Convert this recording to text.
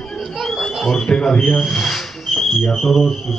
Ortega Díaz y a todos sus